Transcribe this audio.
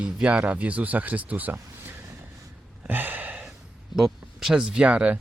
Wiara w Jezusa Chrystusa. Bo przez wiarę.